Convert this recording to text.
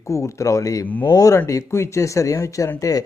ఎక్కువ గుర్తు రావాలి. మోర్ అంటే ఎక్కువ ఇచ్చేసారు. ఏమి ఇచ్చారంటే?